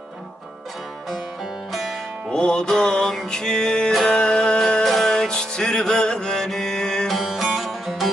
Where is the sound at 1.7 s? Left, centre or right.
Centre.